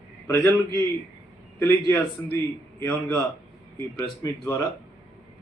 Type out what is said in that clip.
ప్రజలకి తెలియజేయాల్సింది ఏమనగా ఈ ప్రెస్ మీట్ ద్వారా.